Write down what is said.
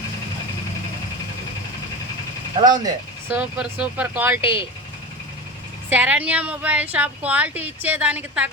ఎలా ఉంది? Super super quality. Saranya mobile shop quality ఇచ్చేదానికి తగ్గ.